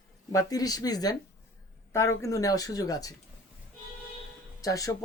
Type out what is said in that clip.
বা 30 পিস দেন, তারও কিন্তু নেওয়ার সুযোগ আছে। 400।